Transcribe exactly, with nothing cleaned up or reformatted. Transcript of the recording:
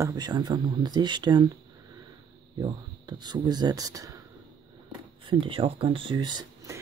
Da habe ich einfach noch einen Seestern, ja, dazu gesetzt. Finde ich auch ganz süß.